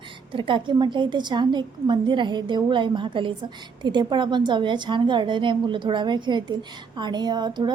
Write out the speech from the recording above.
तर काकी म्हटलं, इथे छान एक मंदिर आहे, देऊळ आहे महाकालीचं, तिथे पण आपण जाऊया. छान गार्डन आहे, मुलं थोडा वेळ खेळतील आणि थोडं.